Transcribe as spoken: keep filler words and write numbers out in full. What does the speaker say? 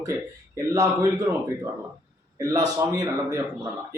Okay, எல்லா கோயிலுக்கும் நம்ம போயிட்டு வரலாம், எல்லா சுவாமியும் நல்லபடியாக கும்பிடலாம்.